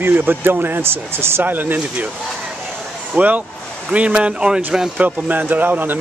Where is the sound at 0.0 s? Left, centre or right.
Right.